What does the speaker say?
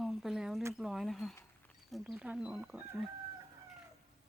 ลองไปแล้วเรียบร้อยนะคะ เดี๋ยวดูด้านโน้นก่อนนะ